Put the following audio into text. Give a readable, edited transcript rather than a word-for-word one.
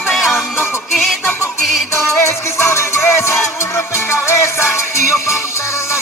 Poquito a poquito. Es que esa belleza es un rompecabezas y yo pa' montar.